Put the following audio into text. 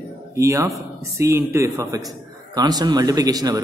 E of c into f of x, constant multiplication வரும்.